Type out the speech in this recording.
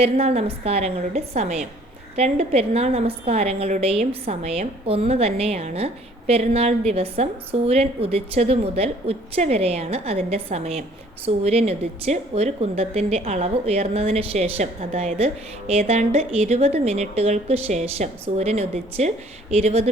പെരുന്നാൾ നമസ്കാരങ്ങളുടെ സമയം. രണ്ട് പെരുന്നാൾ നമസ്കാരങ്ങളുടെയും സമയം ഒന്ന് തന്നെയാണ്. പെരുന്നാൾ ദിവസം സൂര്യൻ ഉദിച്ചതു മുതൽ ഉച്ച വരെയാണ് അതിന്റെ സമയം. സൂര്യൻ ഉദിച്ച് ഒരു കുന്തത്തിന്റെ അളവ് ഉയർന്നതിന് ശേഷം, അതായത് ഏതാണ്ട് 20 മിനിറ്റുകൾക്ക് ശേഷം, സൂര്യൻ ഉദിച്ച് 20